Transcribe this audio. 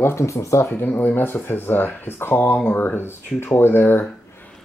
Left him some stuff. He didn't really mess with his Kong or his chew toy there.